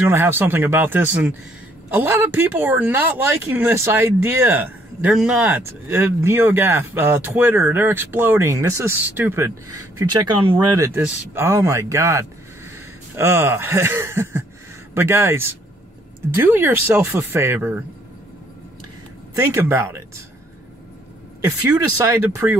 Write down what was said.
Going to have something about this, and a lot of people are not liking this idea. They're not. NeoGAF, Twitter, they're exploding. This is stupid. If you check on Reddit, this, oh my god. But guys, do yourself a favor. Think about it. If you decide to pre